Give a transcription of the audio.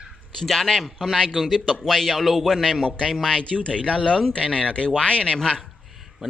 Xin chào anh em, hôm nay Cường tiếp tục quay giao lưu với anh em một cây mai chiếu thị lá lớn. Cây này là cây quái anh em ha. Mình.